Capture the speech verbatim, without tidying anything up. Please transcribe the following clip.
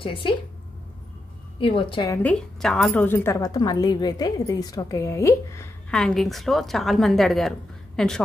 వచ్చేసి ఇవి వచ్చాయండి. చాలా రోజుల తర్వాత మళ్ళీ ఇవి అయితే రీస్టాక్ అయ్యాయి. హ్యాంగింగ్స్లో చాలా మంది అడిగారు. నేను.